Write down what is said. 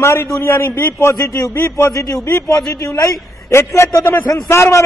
તમારી દુનિયાની B positive, B positive, B positive લઈ, એટલે જ તો તમે સંસારમાં.